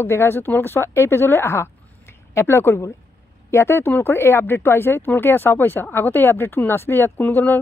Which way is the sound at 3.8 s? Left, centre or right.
Left.